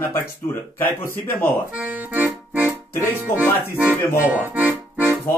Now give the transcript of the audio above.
Na partitura, cai pro si bemol, ó. Três compassos em si bemol, ó.